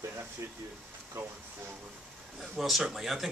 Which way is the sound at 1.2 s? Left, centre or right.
Right.